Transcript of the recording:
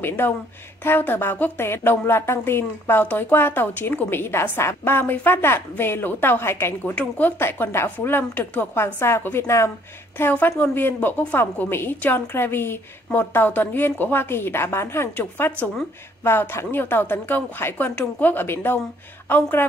Biển Đông. Theo tờ báo quốc tế đồng loạt đăng tin, vào tối qua tàu chiến của Mỹ đã xả 30 phát đạn về lũ tàu hải cảnh của Trung Quốc tại quần đảo Phú Lâm trực thuộc Hoàng Sa của Việt Nam. Theo phát ngôn viên Bộ Quốc phòng của Mỹ John Kirby, một tàu tuần duyên của Hoa Kỳ đã bắn hàng chục phát súng vào thẳng nhiều tàu tấn công của Hải quân Trung Quốc ở Biển Đông. Ông